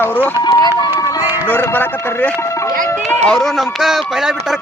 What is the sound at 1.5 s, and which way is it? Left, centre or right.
Speech, left.